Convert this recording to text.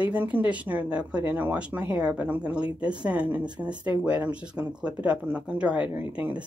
Leave-in conditioner that I put in. I washed my hair, but I'm going to leave this in, and it's going to stay wet. I'm just going to clip it up. I'm not going to dry it or anything. This